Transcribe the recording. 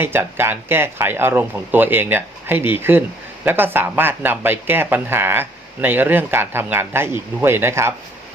จัดการแก้ไขอารมณ์ของตัวเองเนี่ยให้ดีขึ้น แล้วก็สามารถนำไปแก้ปัญหาในเรื่องการทำงานได้อีกด้วยนะครับ